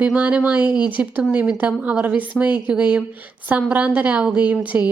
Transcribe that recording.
വിമാനമായ ഈജിപ്തും നിമിത്തം അവർ വിസ്മയിക്കുകയും സംഭ്രാന്തരാവുകയും ചെയ്യും.